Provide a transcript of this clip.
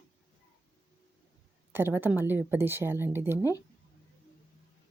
తర్వాత మళ్ళీ విప్పదీసేయాలండి దీన్ని.